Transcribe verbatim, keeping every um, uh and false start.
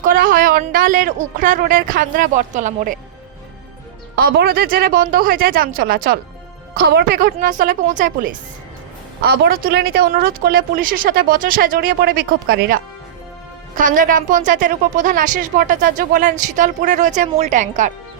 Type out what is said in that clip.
করা হয় অন্ডালের উখড়া রোডের খান্দ্রা বটতলা মোড়ে। অবরোধের জেরে বন্ধ হয়ে যায় যান চলাচল। খবর পেয়ে ঘটনাস্থলে পৌঁছায় পুলিশ। অবরোধ তুলে নিতে অনুরোধ করলে পুলিশের সাথে বচসায় জড়িয়ে পড়ে বিক্ষোভকারীরা। খান্দ্রা গ্রাম পঞ্চায়েতের উপপ্রধান আশিস ভট্টাচার্য বলেন, শীতলপুরে রয়েছে মূল ট্যাঙ্কার।